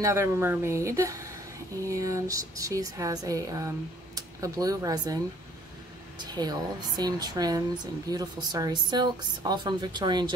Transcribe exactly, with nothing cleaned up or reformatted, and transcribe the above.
Another mermaid, and she has a, um, a blue resin tail, same trims and beautiful sari silks, all from Victorian.